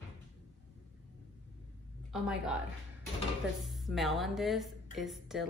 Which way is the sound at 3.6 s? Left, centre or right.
Centre.